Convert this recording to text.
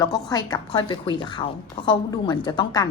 แล้วก็ค่อยกลับค่อยไปคุยกับเขา เพราะเขาดูเหมือนจะต้องการ